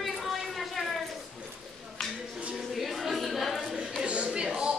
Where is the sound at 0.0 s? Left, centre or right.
Centre.